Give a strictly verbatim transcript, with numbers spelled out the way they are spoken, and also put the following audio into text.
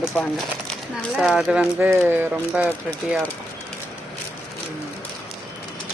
கொடுப்பாங்க. ஸோ அது வந்து ரொம்ப ப்ரிட்டியாக இருக்கும்.